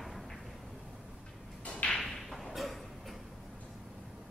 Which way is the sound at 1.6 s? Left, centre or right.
Left.